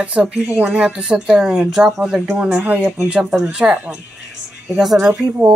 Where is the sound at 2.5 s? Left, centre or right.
Right.